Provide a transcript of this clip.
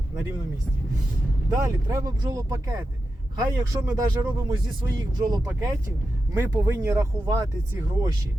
На рівному місці. Далі треба бджолопакети. Хай якщо ми навіть робимо зі своїх бджолопакетів, ми повинні рахувати ці гроші.